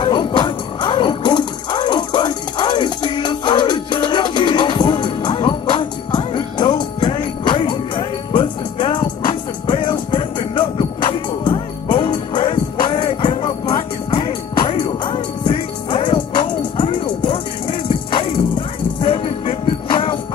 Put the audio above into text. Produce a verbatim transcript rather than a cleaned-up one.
I'm bunking, I'm booming, I'm bunking, it's still for the junkie. I'm booming, I'm bunking, the dope game great. Busting down bricks and bells, scraping up the paper. Both press swag and my pockets getting greater. Six cell phones still working in the cater. Seven different trials.